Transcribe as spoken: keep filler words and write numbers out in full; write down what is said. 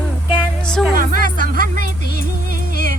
แก่น สู้ มาสัมพันธ์ไม่ตรี